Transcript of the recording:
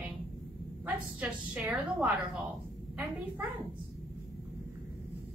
Let's just share the water hole and be friends.